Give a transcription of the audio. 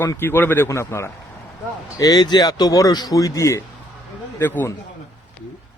এখন কি করবে দেখুন আপনারা, এই যে এত বড় সুই দিয়ে দেখুন।